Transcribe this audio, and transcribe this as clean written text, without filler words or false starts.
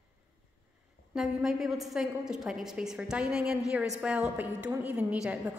Now you might be able to think, oh, there's plenty of space for dining in here as well, but you don't even need it.